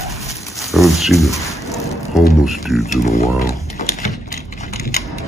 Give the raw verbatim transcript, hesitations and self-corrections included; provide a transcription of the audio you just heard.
I haven't seen the homeless dudes in a while.